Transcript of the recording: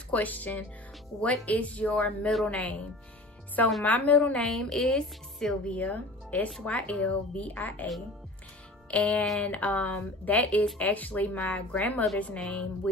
Question, what is your middle name? So my middle name is Sylvia, Sylvia. And that is actually my grandmother's name.